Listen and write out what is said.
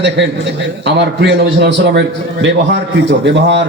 দেখেন আমার প্রিয় নবী সাল্লাল্লাহু আলাইহি সাল্লামের ব্যবহারকৃত ব্যবহার।